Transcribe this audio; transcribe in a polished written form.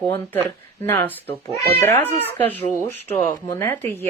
контрнаступу. Одразу скажу, що в монети є.